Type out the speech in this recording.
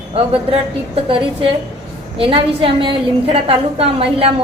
અભદ્ર ટિપ્પણી કરી છે. એના વિશે અમે લીમખેડા તાલુકા મહિલા.